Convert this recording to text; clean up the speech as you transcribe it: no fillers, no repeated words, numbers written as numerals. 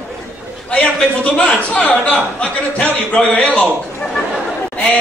I haven't been for 2 months. Oh, no, I'm going to tell you, grow your hair long.